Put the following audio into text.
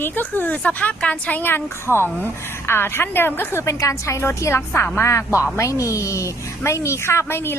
นี่ก็คือสภาพการใช้งานของ ท่านเดิมก็คือเป็นการใช้รถที่รักษามากเบาะไม่มีคราบไม่มี